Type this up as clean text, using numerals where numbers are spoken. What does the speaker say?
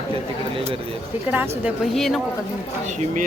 तिकडे लय गर्दी आहे. तिकडं असू द्या, पण हे नको का घेऊ? शिमी.